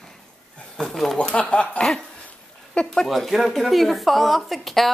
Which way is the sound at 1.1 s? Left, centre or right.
Left.